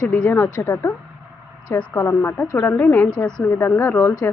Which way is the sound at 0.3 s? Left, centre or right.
Left.